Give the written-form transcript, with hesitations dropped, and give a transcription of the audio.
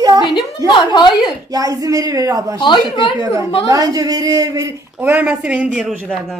Benim bunlar. Hayır. Ya izin verir verir ablan. Şimdi Hayır, şaka yapıyor bence. vermiyorum, bana. Bence verir verir. O vermezse benim diğer ojelerden.